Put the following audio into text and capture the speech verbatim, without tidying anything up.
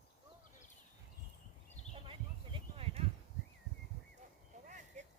สมัยหนูเป็นเด็กน้อยนะ แต่ว่าเจ็ด